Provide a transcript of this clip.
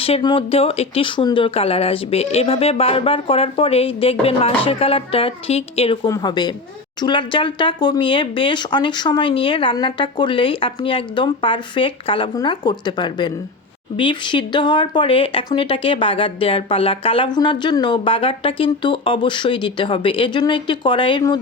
মাংসের মধ্যেও একটি সুন্দর কালার আসবে। এভাবে বারবার করার পরেই দেখবেন মাংসের কালারটা ঠিক এরকম হবে। চুলার জালটা কমিয়ে বেশ অনেক সময় নিয়ে রান্নাটা করলেই আপনি একদম পারফেক্ট কালাভুনা করতে পারবেন। বিফ সিদ্ধ হওয়ার পরে এখন এটাকে বাগার দেওয়ার পালা। কালাভুনার জন্য বাগারটা কিন্তু অবশ্যই দিতে হবে। এজন্য একটি কড়াইয়ের মধ্যে